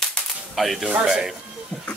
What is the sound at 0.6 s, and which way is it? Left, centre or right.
Whip, centre.